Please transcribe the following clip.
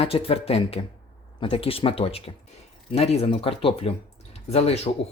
На четвертинки, на такі шматочки. Нарізану картоплю залишу у